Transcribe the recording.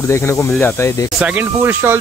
देखने को मिल जाता है। देख second food stall.